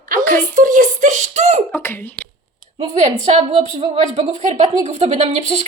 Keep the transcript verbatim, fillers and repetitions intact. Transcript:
Okej. Alastor, jesteś tu! Okej. Mówiłem, trzeba było przywoływać bogów herbatników, to by nam nie przeszkadzało.